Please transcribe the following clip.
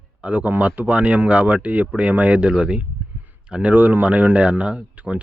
అదొక మత్తు పానీయం కాబట్టి ఎప్పుడు ఏమయ్యేది తెలియదు. అన్ని రోజులు మనవి ఉండే అన్న కొంచెం.